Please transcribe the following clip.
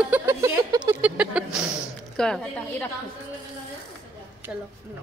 कह। चलो।